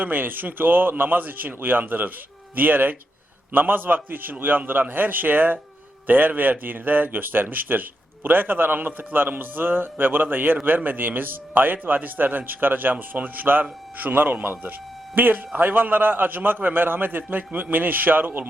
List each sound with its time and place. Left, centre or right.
0.0 s a man's voice: right